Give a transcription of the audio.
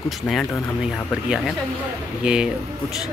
कुछ नया टर्न हमने यहाँ पर किया है। ये कुछ।